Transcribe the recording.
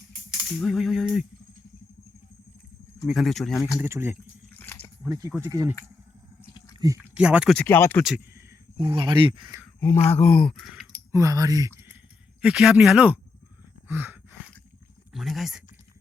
ওই ওই ওই ওই ওই, আমি এখান থেকে চলে যাই, আমি এখান থেকে চলে যাই। ওখানে কী করছে কি জানি। এই, কি আওয়াজ করছে, কি আওয়াজ করছে? ও বাবারে, ও মা গো, ও বাবারে, এ কি আপনি? হ্যালো, মানে গাইস।